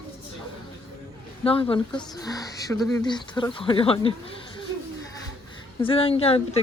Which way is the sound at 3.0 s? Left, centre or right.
Centre.